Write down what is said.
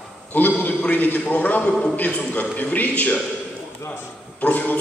Коли будуть прийняті програми по підсумках півріччя, профінансування.